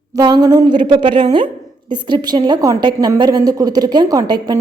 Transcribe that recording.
வாங்கணும்னு விருப்பப்படுறவங்க டிஸ்கிரிப்ஷனில் காண்டாக்ட் நம்பர் வந்து கொடுத்துருக்கேன், காண்டாக்ட் பண்ணி.